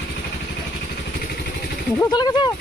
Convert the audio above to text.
চলে গেছে।